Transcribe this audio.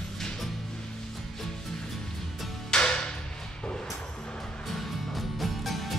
(no speech)